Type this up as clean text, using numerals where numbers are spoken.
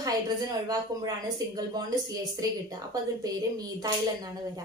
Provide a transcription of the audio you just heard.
Hydrogen ഒഴിവാക്കുമ്പോഴാണ് single bond CH3 കിട്ടുക. അപ്പൊ അതിന് പേര് മീഥൈൽ എന്നാണ് വരിക.